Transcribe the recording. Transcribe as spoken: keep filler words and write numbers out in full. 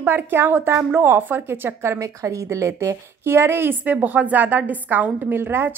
बार क्या होता है, हम लोग ऑफ़र के चक्कर में ख़रीद लेते हैं कि अरे इस पे बहुत ज़्यादा डिस्काउंट मिल रहा है।